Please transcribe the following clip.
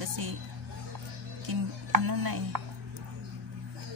Kasi ano na eh.